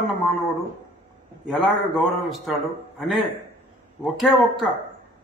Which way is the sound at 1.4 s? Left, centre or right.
Centre.